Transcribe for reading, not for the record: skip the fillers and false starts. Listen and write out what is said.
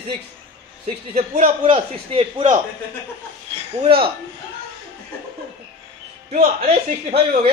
6, 60 से पूरा पूरा 68 पूरा पूरा 2, अरे 65 हो गया।